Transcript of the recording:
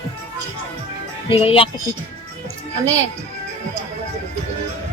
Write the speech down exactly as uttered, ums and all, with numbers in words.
ఇగో ఈ అక్కకి. అన్నే.